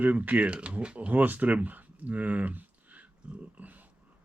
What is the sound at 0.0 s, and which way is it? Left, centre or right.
Speech, right.